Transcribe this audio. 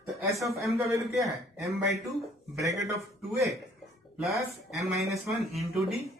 तो S of M का value क्या है, m by 2 bracket of 2a plus m minus 1 into d।